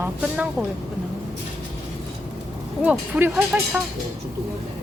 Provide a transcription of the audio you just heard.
아, 끝난 거였구나. 우와, 불이 활활 타.